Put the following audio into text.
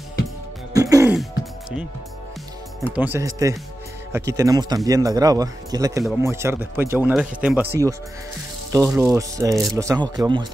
¿Sí? Entonces aquí tenemos también la grava, que es la que le vamos a echar después, ya una vez que estén vacíos todos los zanjos que vamos a estar.